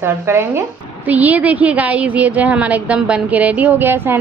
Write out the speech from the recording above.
सर्व करेंगे। तो ये देखिए गाइस, ये जो है हमारा एकदम बन के रेडी हो गया।